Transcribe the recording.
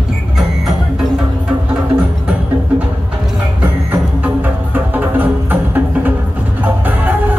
(no speech)